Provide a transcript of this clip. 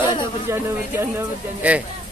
Bercanda, bercanda, bercanda. Oke.